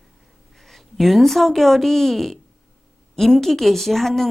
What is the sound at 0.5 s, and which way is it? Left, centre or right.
A woman's voice, centre.